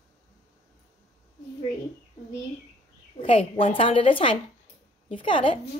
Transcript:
V, V. Okay, one sound at a time. You've got it.